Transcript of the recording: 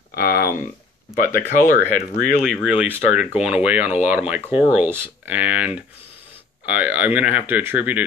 But the color had really, really started going away on a lot of my corals, and I'm going to have to attribute it